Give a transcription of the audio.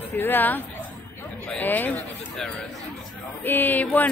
Ciudad, ¿eh? Y bueno.